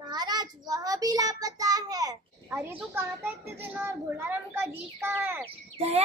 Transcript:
महाराज, वह भी लापता है। अरे तू कहाँ था इतने दिन और भोलाराम का जीव कहाँ है? दया।